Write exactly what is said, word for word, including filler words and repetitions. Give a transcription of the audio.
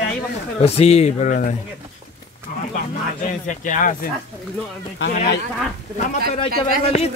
Pues sí, pero... La que hacen. Cama, pero hay que ver la lista.